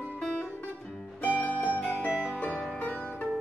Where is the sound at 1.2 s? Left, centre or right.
Left.